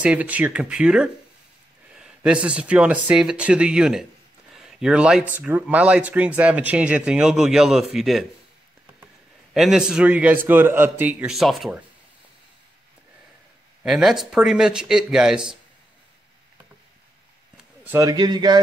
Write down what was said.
Save it to your computer. This is if you want to save it to the unit. Your lights, my light's green because I haven't changed anything. It'll go yellow if you did. And this is where you guys go to update your software. And that's pretty much it, guys. So to give you guys